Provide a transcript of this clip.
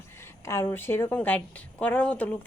কারোর সেরকম গাইড করার মতো লোক।